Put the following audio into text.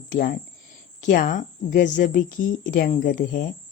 ഉദ്യാൻ. ക്യാ ഗസബ് കി രംഗത് ഹെ.